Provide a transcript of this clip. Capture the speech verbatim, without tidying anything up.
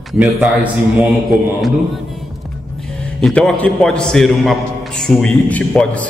Metais em monocomando. Então aqui pode ser uma suíte, pode ser.